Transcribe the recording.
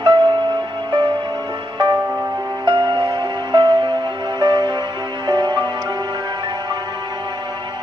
(no speech)